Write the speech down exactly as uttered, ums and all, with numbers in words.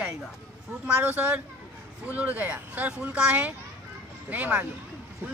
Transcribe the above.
आएगा। फूक मारो सर, फूल उड़ गया। सर फूल कहाँ है? नहीं मालूम। फूल।